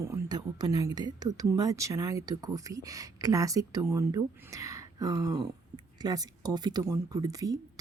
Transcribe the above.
ಅಂತ ಓಪನ್ ಆಗಿದೆ. ತುಂಬ ಚೆನ್ನಾಗಿತ್ತು ಕಾಫಿ. ಕ್ಲಾಸಿಕ್ ಕಾಫಿ ತೊಗೊಂಡು ಕುಡಿದ್ವಿ.